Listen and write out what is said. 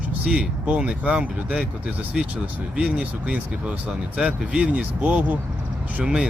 Всі, повний храм людей, котрі засвідчили свою вірність Українській православній церкві, вірність Богу, що ми